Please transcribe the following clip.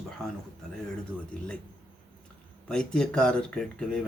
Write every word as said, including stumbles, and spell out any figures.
சுப்ஹானஹு தஆலா எழுதுவதில்லை. பைத்தியக்காரர் கேட்கவே.